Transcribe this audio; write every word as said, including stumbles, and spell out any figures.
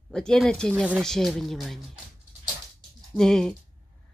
Вот я на тебя не обращаю внимания. Не.